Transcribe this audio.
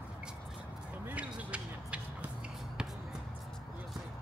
Or maybe it was in Birmingham.